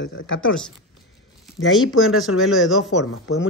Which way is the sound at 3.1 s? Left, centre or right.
Left.